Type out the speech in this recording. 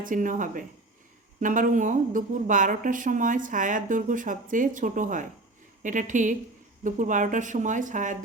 চিহ্ন হবে। নাম্বার দুপুর 12টার সময় ছায়ার দৈর্ঘ্য সবচেয়ে ছোট হয়। এটা ঠিক, দুপুর 12টার সময় ছায়ার।